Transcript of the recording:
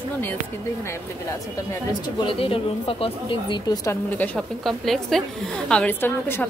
Nails কিন্তু এখানে available আছে। তো আমি অ্যাড্রেসটি বলে দিই, এটা Rumpa cosmetics, G2 eastern Mallika shopping কমপ্লেক্সে। আবার ইস্টার্ন মল্লিকা।